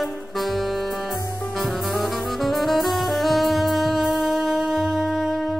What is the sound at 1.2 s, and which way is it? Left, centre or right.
Music, left.